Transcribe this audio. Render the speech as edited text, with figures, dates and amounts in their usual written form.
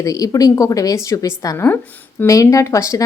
ఇప్పుడు ఇంకొకటి వేసి చూపిస్తాను. Main dot first.